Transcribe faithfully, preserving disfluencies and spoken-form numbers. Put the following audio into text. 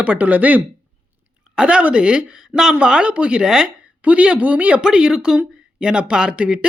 பட்டுள்ளது. அதாவது நாம் வாழப்போகிற புதிய பூமி எப்படி இருக்கும் என பார்த்துவிட்டு.